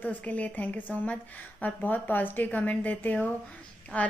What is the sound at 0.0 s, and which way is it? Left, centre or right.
A woman's voice, left.